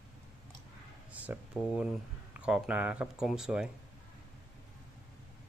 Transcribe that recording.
สปูลขอบหนาครับกลมสวย